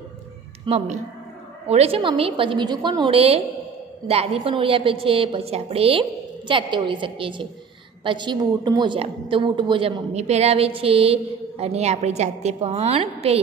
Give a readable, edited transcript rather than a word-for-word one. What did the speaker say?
Mummy ઓળે છે mummy. પછી બીજું કોણ ઓળે? દાદી પણ ઓળી આપે છે. પછી આપણે જાતે ઓળી શકીએ છીએ. પછી બૂટ મોજા, તો બૂટ મોજા મમ્મી પહેરાવે છે અને આપણે જાતે પણ પહેરી.